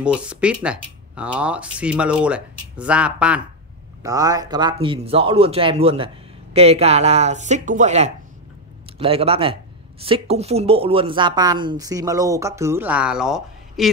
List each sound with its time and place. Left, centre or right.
0.0 s a man's voice: centre